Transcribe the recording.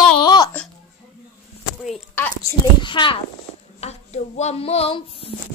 But we actually have, after 1 month,